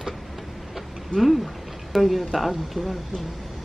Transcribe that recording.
Ang ginataan ito.